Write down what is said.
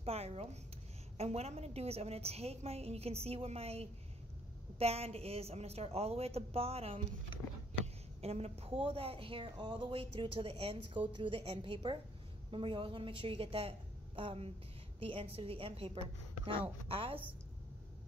Spiral. And what I'm going to do is I'm going to take my, and you can see where my band is, I'm going to start all the way at the bottom, and I'm going to pull that hair all the way through till the ends go through the end paper. Remember, you always want to make sure you get that the ends through the end paper. Now, as